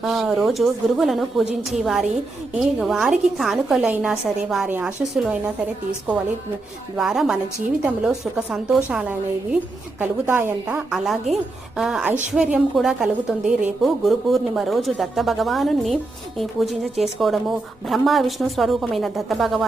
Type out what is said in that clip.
రోజు గురువులను పూజించి వారికి కానుకలైనా సరే, వారి ఆశీస్సులు అయినా సరే తీసుకోవాలి. ద్వారా మన జీవితంలో సుఖ సంతోషాలు అనేవి కలుగుతాయంట. అలాగే ఐశ్వర్యం కూడా కలుగుతుంది. రేపు గురు పూర్ణిమ రోజు దత్త భగవాను పూజించ చేసుకోవడము, బ్రహ్మ విష్ణు స్వరూపమైన దత్త భగవాను.